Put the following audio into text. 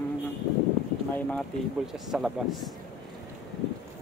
May mga table siya sa labas.